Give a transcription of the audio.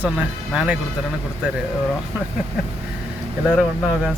சொன்னேன், நானே கொடுத்துறேன்னு கொடுத்தாரு. அப்புறம் எல்லோரும் ஒன்றா உட்காந்து.